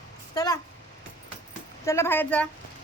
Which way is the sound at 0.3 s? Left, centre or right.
Centre.